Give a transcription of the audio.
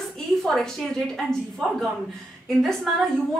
E for exchange rate and G for government. In this manner, you won't